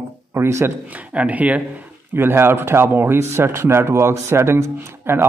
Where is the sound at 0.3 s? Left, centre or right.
Right.